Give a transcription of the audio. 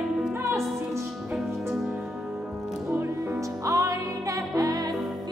Männer sind schlecht und eine.